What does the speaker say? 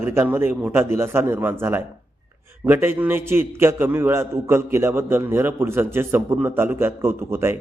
नागरिकांमध्ये मोठा दिलासा निर्माण झाला आहे. घटनेची इतक्या कमी वेळात उकल केल्याबद्दल नेरळ पोलिसांचे संपूर्ण तालुक्यात कौतुक होत आहे.